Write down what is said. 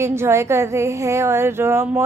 Enjoy कर रहे हैं और।